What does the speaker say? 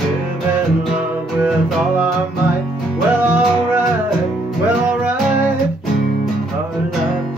Live and love with all our might. Well, alright, well, alright. Our life.